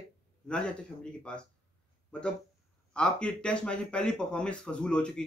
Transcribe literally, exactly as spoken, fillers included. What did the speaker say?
ना जाते फैमिली के पास। मतलब आपकी टेस्ट मैच में पहली परफॉर्मेंस फजूल हो चुकी।